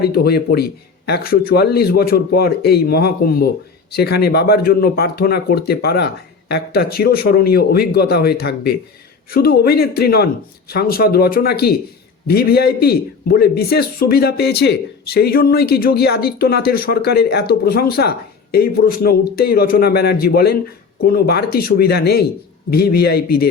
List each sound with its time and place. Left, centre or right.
0.0 s a man's voice: left